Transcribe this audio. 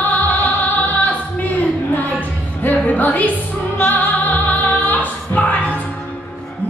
Midnight, everybody smash, fight.